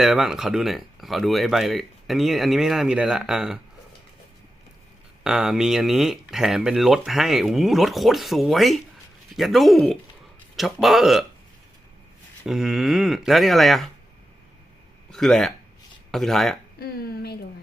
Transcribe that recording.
อะไรบ้าง ขอดูหน่อย ขอดูไอ้ใบ อันนี้ไม่น่ามีอะไรละ มีอันนี้แถมเป็นรถให้อู้รถโคตรสวย อย่าดู ชอปเปอร์ แล้วนี่อะไรอ่ะ คืออะไรอ่ะอันสุดท้ายอ่ะ อืม ไม่รู้อะ